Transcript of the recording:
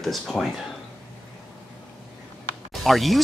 At this point. Are you